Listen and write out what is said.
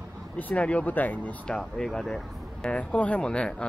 西成を舞台にした映画で、この辺もね、